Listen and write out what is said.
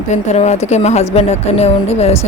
అయిపోయిన తర్వాతకి మా హస్బెండ్ అక్కడనే ఉండి వ్యవసాయం.